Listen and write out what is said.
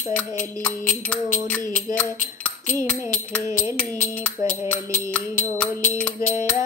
पहली होली गया जी में खेली, पहली होली गया।